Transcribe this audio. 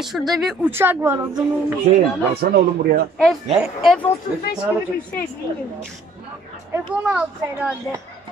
Şurada bir uçak var, adını unuttum. Hüseyin gelsene oğlum buraya. F-35 gibi bir şey, bilmiyorum. F-16 herhalde.